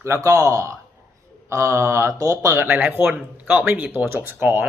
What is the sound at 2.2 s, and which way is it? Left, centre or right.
Speech, right.